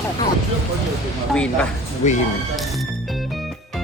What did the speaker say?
วีนปะ วีน